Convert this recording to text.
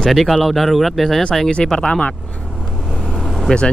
Jadi kalau darurat biasanya saya ngisi Pertamax. Biasanya.